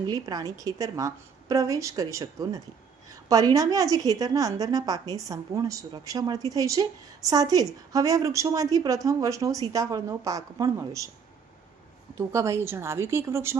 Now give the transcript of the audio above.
જંગલી પ્રાણી ખેતરમાં પ્રવેશ કરી શકતો નથી. પરિણામે આજે ખેતરના અંદરના પાકને સંપૂર્ણ સુરક્ષા મળતી થઈ છે. સાથે જ હવે આ વૃક્ષોમાંથી પ્રથમ વર્ષનો સીતાફળનો પાક પણ મળ્યો છે. તુકાભાઈએ જણાવ્યું કે એક વૃક્ષમાં